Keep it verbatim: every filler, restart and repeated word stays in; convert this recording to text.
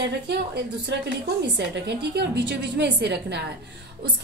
रखें और दूसरा कली को हम इस साइड रखें, ठीक है। और बीचों बीच में इसे रखना है। उसके।